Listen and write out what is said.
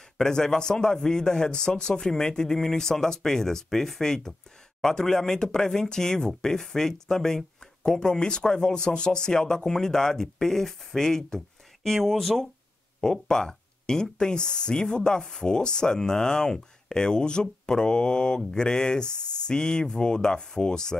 Preservação da vida, redução do sofrimento e diminuição das perdas. Perfeito. Patrulhamento preventivo. Perfeito também. Compromisso com a evolução social da comunidade. Perfeito. E uso, opa, intensivo da força? Não. É uso progressivo da força.